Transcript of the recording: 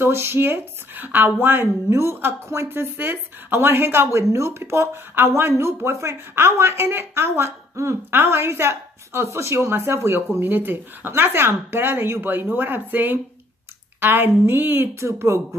Associates. I want new acquaintances. I want to hang out with new people. I want new boyfriend. I want you to associate myself with your community. I'm not saying I'm better than you, but you know what I'm saying? I need to progress.